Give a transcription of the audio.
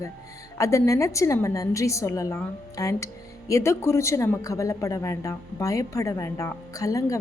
அதை நினச்சி நம்ம நன்றி சொல்லலாம். அண்ட் எதை குறித்து நம்ம கவலைப்பட வேண்டாம், பயப்பட வேண்டாம், கலங்க.